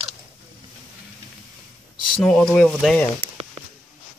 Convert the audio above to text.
Snow all the way over there.